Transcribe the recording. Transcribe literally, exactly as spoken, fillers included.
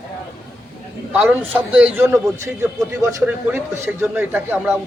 পালন শব্দ এই জন্য বলছি যে প্রতি বছরই করি, তো সেই জন্য এটাকে আমরা।